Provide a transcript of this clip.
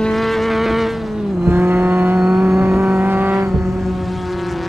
(no speech)